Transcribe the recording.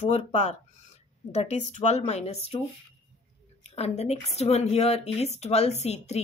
4 power, that is 12 minus 2, and the next one here is 12C3.